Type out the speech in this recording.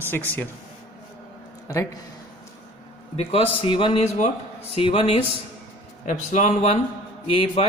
6 here, right? Because C1 is what? C1 is epsilon 1 A by